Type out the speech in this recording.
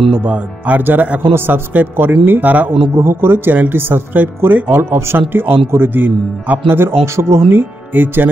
ধন্যবাদ। আর যারা এখনো সাবস্ক্রাইব করেননি তারা অনুগ্রহ করে চ্যানেলটি সাবস্ক্রাইব করে অল অপশনটি অন করে দিন। আপনাদের অংশগ্রহণই এই চ্যানেল।